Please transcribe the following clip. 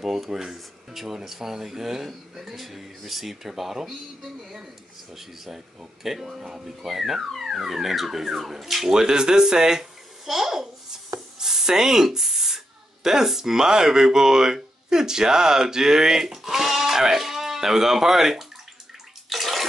Both ways. Jordan is finally good because she received her bottle. So she's like, okay, I'll be quiet now. And look at Ninja Baby over there. What does this say? Saints. Saints. That's my big boy. Good job, Jerry. All right, now we're going to party.